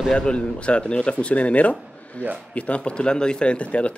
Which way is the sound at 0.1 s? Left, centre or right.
Left.